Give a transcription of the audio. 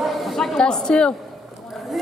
That's two.